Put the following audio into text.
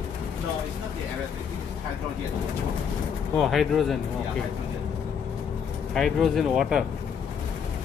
No, it's not the electric. It's hydrogen. Oh, hydrogen. Yeah, Okay. Hydrogen. Hydrogen water.